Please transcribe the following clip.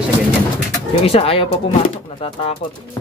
Sa ganyan. Yung isa ayaw pa pumasok, natatakot.